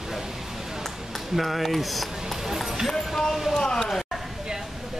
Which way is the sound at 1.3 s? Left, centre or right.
Centre.